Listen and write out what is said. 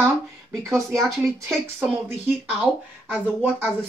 Because it actually takes some of the heat out as the